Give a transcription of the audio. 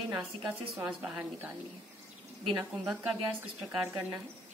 नासिका से श्वास बाहर निकालनी है। बिना कुंभक का अभ्यास किस प्रकार करना है?